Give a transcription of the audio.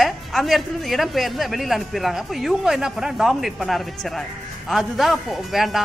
அந்த இடத்துல இருந்து இடம் பெயர்ந்து வெளியில் அனுப்பிடுறாங்க. அப்போ இவங்க என்ன பண்ணா டாமினேட் பண்ண ஆரம்பிச்சிடறாங்க. அதுதான் இப்போ வேண்டாம்.